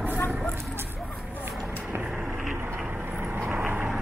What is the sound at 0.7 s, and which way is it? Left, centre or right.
Vehicle, right.